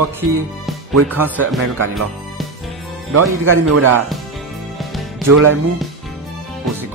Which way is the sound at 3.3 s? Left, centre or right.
Right.